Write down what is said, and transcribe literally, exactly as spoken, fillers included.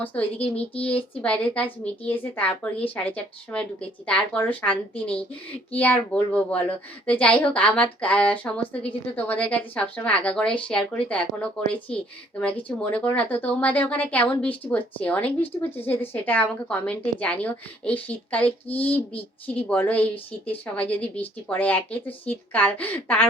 সমস্ত ওইদিকে মিটিয়ে এসেছি, বাইরের কাজ মিটিয়ে এসে তারপর গিয়ে সাড়ে চারটার সময় ঢুকেছি, তারপরও শান্তি নেই, কি আর বলবো বলো। তো যাই হোক, আমার সমস্ত কিছু তো তোমাদের কাছে সবসময় আগাগোড়াই শেয়ার করি, তো এখনও করেছি, তোমরা কিছু মনে করো না। তো তোমাদের ওখানে কেমন বৃষ্টি পড়ছে? অনেক বৃষ্টি পড়ছে সেটা সেটা আমাকে কমেন্টে জানিও। এই শীতকালে কি বিচ্ছিরি বলো, এই শীতের সময় যদি বৃষ্টি পড়ে, একে তো শীতকাল, তার।